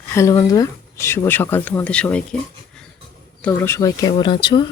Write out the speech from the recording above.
Hello বন্ধুরা, শুভ সকাল তোমাদের সবাইকে। তোমরা সবাই কেমন আছো?